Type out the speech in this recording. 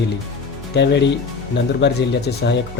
दिली. त्यावेळी नंदुरबार जिल्ह्याचे सहाय्यक.